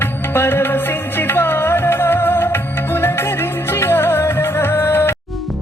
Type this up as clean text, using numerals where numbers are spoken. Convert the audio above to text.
పరవశించి పాడనా, పులకరించి ఆడనా.